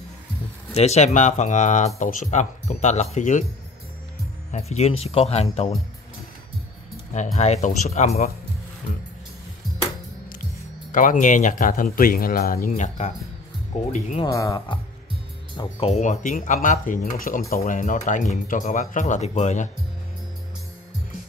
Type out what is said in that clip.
Để xem phần tụ xuất âm, chúng ta lật phía dưới. Phía dưới nó sẽ có hai tụ này. Hai tụ xuất âm các bác. Các bác nghe nhạc Thanh Tuyền hay là những nhạc cổ điển đầu cụ mà tiếng ấm áp thì những con xuất âm tụ này nó trải nghiệm cho các bác rất là tuyệt vời nha.